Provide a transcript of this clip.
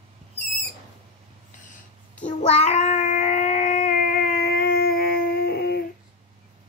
Water.